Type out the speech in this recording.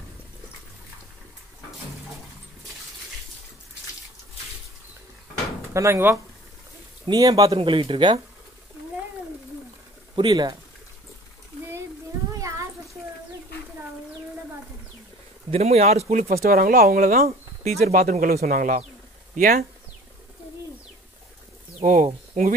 கண்ணா இங்க வா. நீ ஏன் பாத்ரூம் கழுவிட்டு இருக்க? புரியல. தினமும் யார் ஸ்கூலுக்கு ஃபஸ்ட்டு வராங்களோ அவங்கள தான் டீச்சர் பாத்ரூம் கழுவ சொன்னாங்களா? ஏன்? ஓ, உங்கள்.